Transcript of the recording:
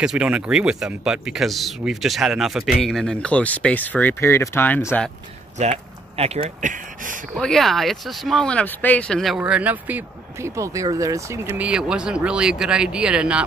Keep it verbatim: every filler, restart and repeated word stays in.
Because we don't agree with them, but because we've just had enough of being in an enclosed space for a period of time. Is that is that accurate? Well, yeah, it's a small enough space, and there were enough pe- people there that it seemed to me it wasn't really a good idea to not.